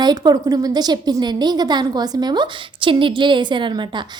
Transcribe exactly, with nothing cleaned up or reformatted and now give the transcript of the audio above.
Night పడుకునే ముందే చెప్పిందండి. ఇంకా దానికోసమేమో చిన్న ఇడ్లీలు వేసాను అనమాట.